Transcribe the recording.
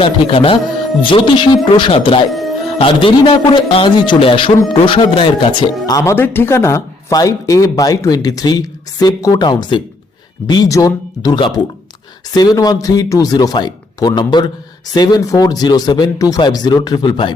ঠিকানা জ্যোতিষী প্রসাদ রায়। আর দেরি না করে আজই চলে আসুন প্রসাদ রায়ের কাছে। আমাদের ঠিকানা 5A/23, Sepco Township, B Zone, Durgapur 713205। Phone number 7407250555।